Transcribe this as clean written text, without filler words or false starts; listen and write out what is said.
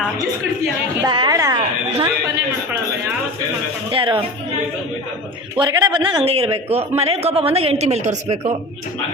ಬೇಡ. ಹ? ಯಾರು ಹೊರಗಡೆ ಬಂದಾಗ ಹಂಗೆ ಇರಬೇಕು, ಮನೇಲಿ ಕೋಪ ಬಂದಾಗ ಹೆಂಡ್ತಿ ಮೇಲೆ ತೋರಿಸ್ಬೇಕು.